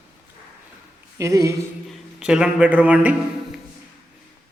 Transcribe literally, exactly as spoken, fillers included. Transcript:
ఇది children bedroom అండి.